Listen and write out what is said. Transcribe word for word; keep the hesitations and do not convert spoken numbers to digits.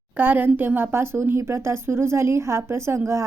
कारण तेव्हापासून ही प्रथा सुरू झाली. हा प्रसंग.